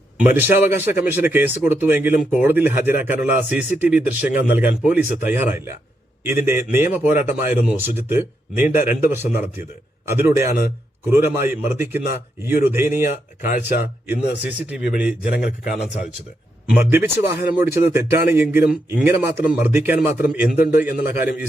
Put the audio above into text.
മനുഷ്യാവകാശ commission case കൊടുത്തുവെങ്കിലും കോടതിയിൽ ഹാജരാക്കാനുള്ള CCTV ദൃശ്യങ്ങൾ നൽകാൻ പോലീസ് തയ്യാറായില്ല. ഇതിന്റെ നിയമ പോരാട്ടമായിരുന്നു സുജിത്ത് നീണ്ട 2 വർഷം നടത്തിയത്. അതിലൂടെയാണ് ക്രൂരമായി മർദ്ദിക്കുന്ന ഈയൊരു ദയനീയ കാഴ്ച ഇന്ന് CCTV വഴി ജനങ്ങൾക്ക് കാണാൻ സാധിച്ചത്. മദ്യപിച്ച് വാഹനം ഓടിച്ചത് തെറ്റാണ് എങ്കിലും ഇങ്ങനെ മാത്രം മർദ്ദിക്കാൻ മാത്രം എന്തുണ്ട് എന്നുള്ള കാര്യം ഈ